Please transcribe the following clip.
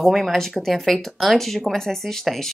Alguma imagem que eu tenha feito antes de começar esses testes.